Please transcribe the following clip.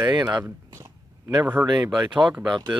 And I've never heard anybody talk about this.